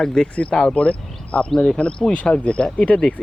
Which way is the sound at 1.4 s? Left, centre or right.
Centre.